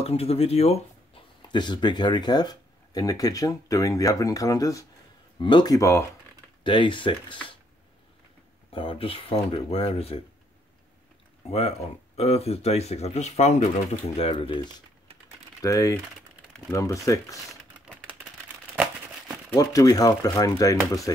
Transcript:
Welcome to the video. This is Big Hairy Kev in the kitchen doing the advent calendars. Milkybar, day 6. Now I just found it. Where is it? Where on earth is day 6? I just found it when I was looking. There it is. Day number 6. What do we have behind day number 6?